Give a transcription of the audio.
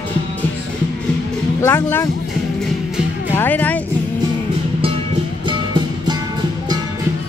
Lăng lăng. Đấy đấy.